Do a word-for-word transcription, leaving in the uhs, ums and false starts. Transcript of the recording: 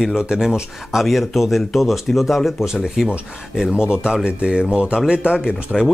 Lo tenemos abierto del todo estilo tablet, pues elegimos el modo tablet, el modo tableta que nos trae.